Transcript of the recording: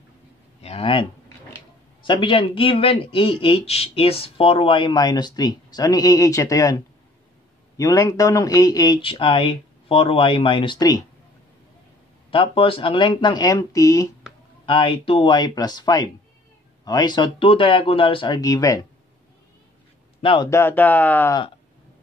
Yan. Sabi dyan, given AH is 4y minus 3. So, ano yung AH? Ito yan. Yung length daw ng AH ay 4y minus 3. Tapos, ang length ng MT ay 2y plus 5. Okay, so two diagonals are given. Now, the